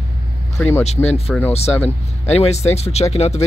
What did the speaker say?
Pretty much mint for an 07. Anyways, thanks for checking out the video.